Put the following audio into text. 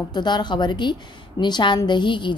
मुब्तदा और ख़बर की निशानदही की।